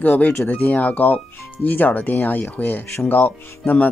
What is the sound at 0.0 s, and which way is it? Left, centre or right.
Speech, left.